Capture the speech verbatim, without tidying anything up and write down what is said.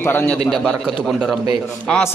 പറഞ്ഞതിന്റെ ബർക്കത്ത് കൊണ്ട് റബ്ബേ, ആ.